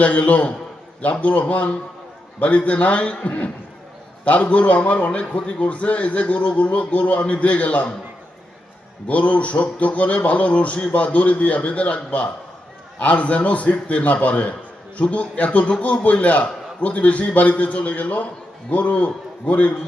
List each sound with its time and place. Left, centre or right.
0.0 s a man's voice: left
9.0 s a man's voice: left